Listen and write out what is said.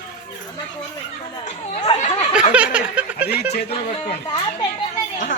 అది చేతిలో పట్టుకోండి.